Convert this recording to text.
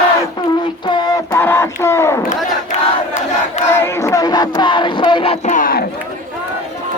তুমি কে, তারা কে? এই স্বৈরাচার, স্বৈরাচার।